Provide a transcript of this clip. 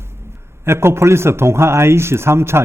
에코폴리스 동화 IEC 3차